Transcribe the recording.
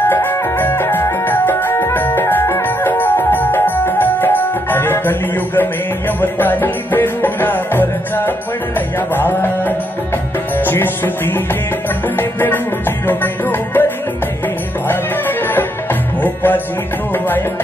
अरे कलयुग में अवतारी बेरूरा परचा पड़ रया भारी। जे सुधी ये कमने बेरू जीरो मेरो बरी भारी। भोपा जी तो आए।